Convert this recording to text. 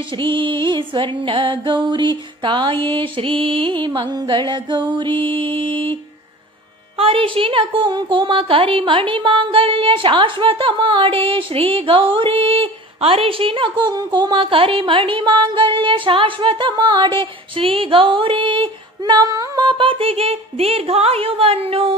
ಶ್ರೀ ಸ್ವರ್ಣ ಗೌರಿ ತಾಯೇ ಶ್ರೀ ಮಂಗಳ ಗೌರಿ. ಅರಿಶಿನ ಕುಂಕುಮ ಕರಿಮಣಿ ಮಾಂಗಲ್ಯ ಶಾಶ್ವತ ಮಾಡೆ ಶ್ರೀ ಗೌರಿ. ಅರಿಶಿನ ಕುಂಕುಮ ಕರಿಮಣಿ ಮಾಂಗಲ್ಯ ಶಾಶ್ವತ ಮಾಡೆ ಶ್ರೀ ಗೌರಿ. ನಮ್ಮ ಪತಿಗೆ ದೀರ್ಘಾಯುವನ್ನು.